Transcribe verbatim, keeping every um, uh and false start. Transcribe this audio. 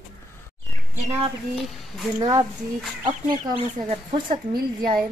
जनाब जी जनाब जी अपने कामों से अगर फुर्सत मिल जाए।